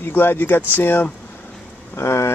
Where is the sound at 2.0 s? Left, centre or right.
Left.